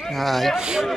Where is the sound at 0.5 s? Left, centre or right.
Centre.